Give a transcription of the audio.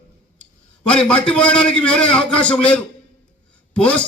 మరి మట్టి పోయడానికి వేరే అవకాశం లేదు. పోస్ట్.